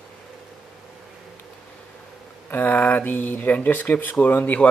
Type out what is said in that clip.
The RenderScript score on the